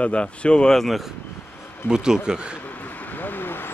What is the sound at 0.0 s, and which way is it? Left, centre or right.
Speech, left.